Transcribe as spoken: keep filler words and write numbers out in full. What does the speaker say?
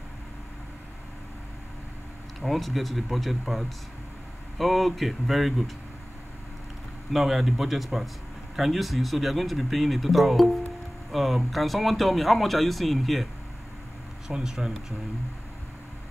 I want to get to the budget part. Okay, very good. Now we are at the budget part. Can you see? So they are going to be paying a total of, um, can someone tell me how much are you seeing here? Someone is trying to join.